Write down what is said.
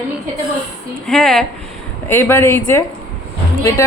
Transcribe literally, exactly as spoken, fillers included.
আমি খেতে বসছি। হ্যাঁ, এবার এই যে এটা।